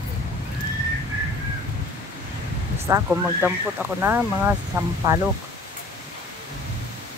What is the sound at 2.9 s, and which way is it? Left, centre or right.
Speech, centre.